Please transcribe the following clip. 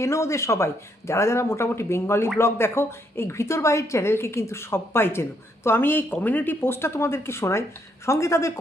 চেনো ওদের সবাই, যারা যারা মোটামুটি বেঙ্গলি ব্লগ দেখো, এই ভিতর বাহির চ্যানেলকে কিন্তু সবাই চেনো। তো আমি এই কমিউনিটি পোস্টটা তোমাদেরকে শোনাই, সঙ্গে তাদের।